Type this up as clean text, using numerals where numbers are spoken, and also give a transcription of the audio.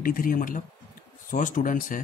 23 है, मतलब 100 स्टूडेंट्स है।